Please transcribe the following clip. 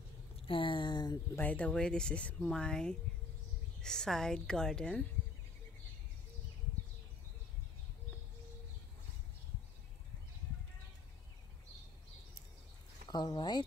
And by the way, this is my side garden. All right.